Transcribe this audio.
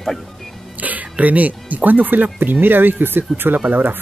España. René, ¿y cuándo fue la primera vez que usted escuchó la palabra